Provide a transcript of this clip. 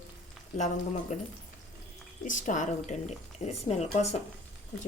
లవంగ మొగ్గలు, ఇది స్టార్ ఒకటి అండి. ఇది స్మెల్ కోసం కొంచెం.